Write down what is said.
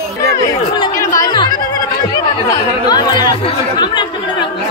আমরা।